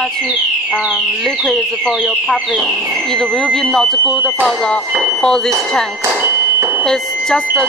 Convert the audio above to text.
Much liquids for your perfume. It will be not good for this tank. It's just.